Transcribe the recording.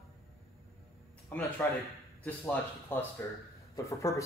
I'm going to try to dislodge the cluster, but for purpose